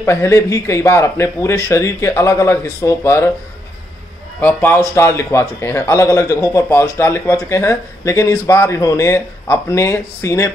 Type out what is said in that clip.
पहले भी कई बार अपने पूरे शरीर के अलग अलग हिस्सों पर पावर स्टार लिखवा चुके हैं, अलग अलग जगहों पर पावर स्टार लिखवा चुके हैं, लेकिन इस बार इन्होंने अपने सीने।